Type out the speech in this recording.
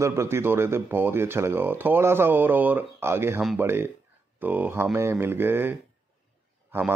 प्रतीत हो रहे थे, बहुत ही अच्छा लगा। थोड़ा सा और आगे हम बढ़े तो हमें मिल गए। हम।